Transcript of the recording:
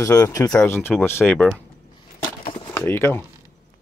This is a 2002 LeSabre. There you go.